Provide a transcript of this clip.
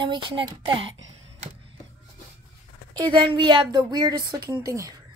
And we connect that. And then we have the weirdest looking thing ever.